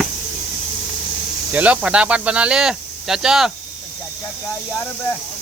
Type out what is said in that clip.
चलो, फटाफट बना ले चाचा. चाचा क्या यार बे.